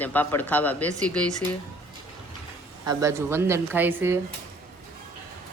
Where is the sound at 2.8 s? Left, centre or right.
Centre.